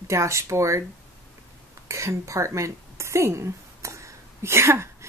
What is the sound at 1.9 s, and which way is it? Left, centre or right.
A woman's voice, right.